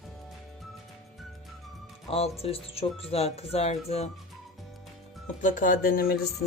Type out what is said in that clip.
Altı üstü çok güzel kızardı. Mutlaka denemelisiniz.